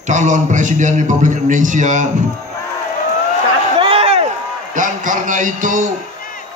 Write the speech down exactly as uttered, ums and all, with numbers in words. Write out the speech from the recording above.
Calon Presiden Republik Indonesia. Dan karena itu.